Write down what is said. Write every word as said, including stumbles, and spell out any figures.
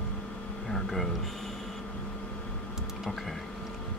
There it goes. Okay.